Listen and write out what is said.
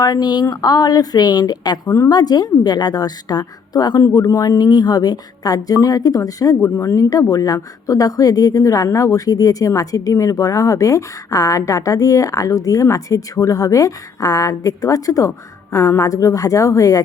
Morning all friend, এখন বাজে বেলা 10টা। তো এখন গুড মর্নিংই হবে, তার জন্য আর কি তোমাদের সঙ্গে গুড মর্নিংটা বললাম। তো দেখো এদিকে কিন্তু রান্নাও বসিয়ে দিয়েছে, মাছের ডিমের বড়া হবে আর ডাঁটা দিয়ে আলু দিয়ে মাছের ঝোল হবে। আর দেখতে পাচ্ছ তো মাছগুলো ভাজাও হয়ে গেছে।